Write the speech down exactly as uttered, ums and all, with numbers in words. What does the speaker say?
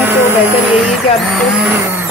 तो बेहतर यही है कि आप इसको।